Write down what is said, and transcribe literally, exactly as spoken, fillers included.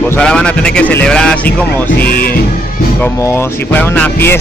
Pues ahora van a tener que celebrar así como si, como si fuera una fiesta.